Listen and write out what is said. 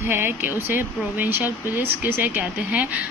है कि उसे प्रोविंशियल पुलिस किसे कहते हैं।